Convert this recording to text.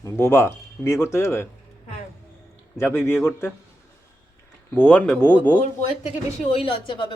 বোবা বিয়ে করতে যাবে? হ্যাঁ। যাবে বিয়ে করতে? বউ আনবে? বউ বউ ওর বউয়ের থেকে বেশি ওই লজ্জা পাবে।